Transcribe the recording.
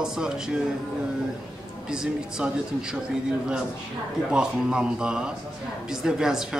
Alsaq ki, bizim iqtisadiyyat inkişaf edir və bu baxımdan da bizdə vəzifə.